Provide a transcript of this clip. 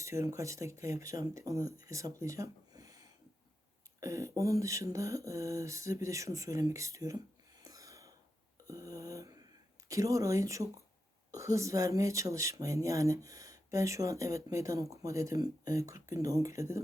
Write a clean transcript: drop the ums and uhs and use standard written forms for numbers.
İstiyorum. Kaç dakika yapacağım onu hesaplayacağım. Onun dışında size bir de şunu söylemek istiyorum. Kilo olayın çok hız vermeye çalışmayın. Yani ben şu an evet meydan okuma dedim. 40 günde 10 kilo dedim.